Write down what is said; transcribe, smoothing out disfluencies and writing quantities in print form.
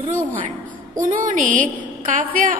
रोहन, उन्होंने काव्या।